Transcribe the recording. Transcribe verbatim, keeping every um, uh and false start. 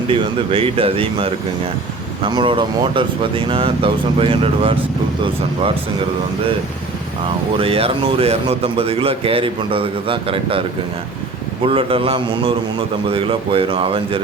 வண்டி வந்து வெயிட் அதிகமாக இருக்குங்க. நம்மளோட மோட்டார்ஸ் பார்த்திங்கன்னா thousand five hundred watts, two thousand வாட்ஸுங்கிறது வந்து ஒரு இரநூறு இரநூத்தம்பது கிலோ கேரி பண்ணுறதுக்கு தான் கரெக்டாக இருக்குங்க. புல்லட்டெல்லாம் முந்நூறு முந்நூற்றம்பது கிலோ போயிடும். அவெஞ்சர்.